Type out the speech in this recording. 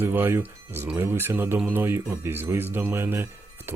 Взиваю, змилуйся надо мною, обізвись до мене. В